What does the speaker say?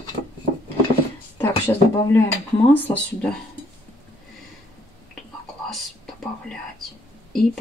Так, сейчас добавляем масло сюда. На глаз добавлять. И